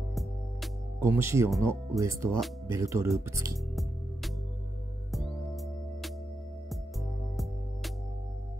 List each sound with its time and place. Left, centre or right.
1.0 s speech: centre
5.1 s music: centre